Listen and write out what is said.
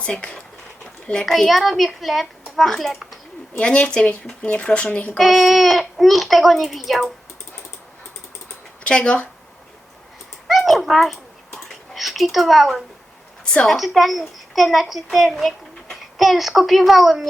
Cek. Lepiej. Czekaj, ja robię chleb, dwa chlebki. Ja nie chcę mieć nieproszonych gości. Nikt tego nie widział. Czego? No nieważne, nieważne. Szczytowałem. Co? Znaczy ten, skopiowałem.